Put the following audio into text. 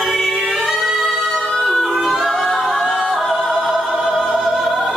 You.